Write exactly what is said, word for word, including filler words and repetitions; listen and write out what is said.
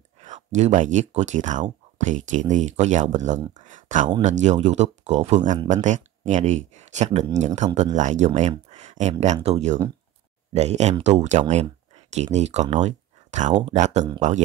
Dưới bài viết của chị Thảo thì chị Ni có vào bình luận: Thảo nên vô YouTube của Phương Anh Bánh Tét nghe đi, xác định những thông tin lại dùm em, em đang tu dưỡng, để em tu chồng em. Chị Ni còn nói Thảo đã từng bảo vệ.